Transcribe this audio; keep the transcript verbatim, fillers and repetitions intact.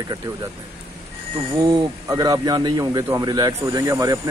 इकट्ठे हो जाते हैं, तो वो अगर आप यहाँ नहीं होंगे तो हम रिलैक्स हो जाएंगे। हमारे अपने।